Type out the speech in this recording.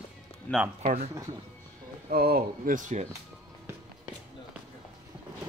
Nah, partner. Oh, this shit.